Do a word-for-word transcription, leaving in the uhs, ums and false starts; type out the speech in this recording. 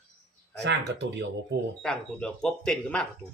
สร้างกับตัวเดียวบ่ปู สร้างตัวเดียวกบเต้นขึ้นมากกับตัว